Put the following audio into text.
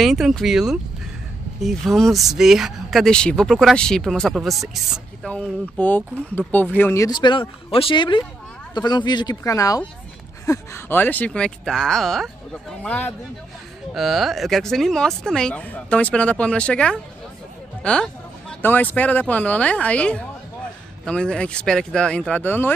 Bem tranquilo. E vamos ver. Cadê Chibre? Vou procurar Chibre pra mostrar pra vocês. Aqui tá um pouco do povo reunido esperando. Ô Chibre, tô fazendo um vídeo aqui pro canal. Olha, Chibre, como é que tá, ó. Ah, eu quero que você me mostre também. Estão esperando a Pamela chegar? Hã? Estão à espera da Pamela, né? Aí? Estamos à espera aqui da entrada da noite.